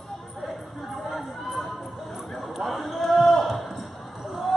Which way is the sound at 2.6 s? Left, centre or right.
Centre.